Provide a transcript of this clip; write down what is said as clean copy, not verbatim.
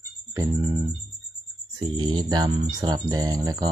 เป็น สีดำสลับแดงแล้วก็